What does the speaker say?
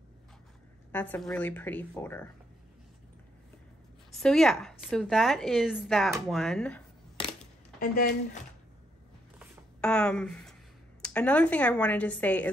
That's a really pretty folder. So yeah, so that is that one. And then another thing I wanted to say is